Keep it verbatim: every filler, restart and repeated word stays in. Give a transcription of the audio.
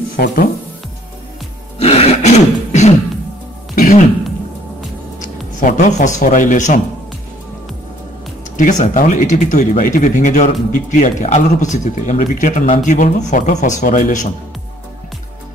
Photo photophosphorylation, ঠিক আছে? তাহলে এটিপি তৈরি বা এটিপি ভেঙে যাওয়ার বিক্রিয়াকে আলোর উপস্থিতিতে আমরা বিক্রিয়াটার নাম কি বলবো? ফটোফসফোরাইলেশন।